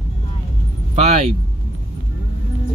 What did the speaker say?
5.